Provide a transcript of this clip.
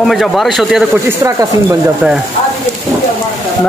में जब बारिश होती है तो कुछ इस तरह का सीन बन जाता है।